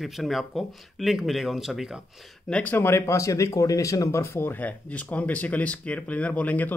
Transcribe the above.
Description में आपको link मिलेगा उन सभी का। नेक्स्ट हमारे पास यदि कोऑर्डिनेशन नंबर 4 है, जिसको हम basically square planar बोलेंगे, तो।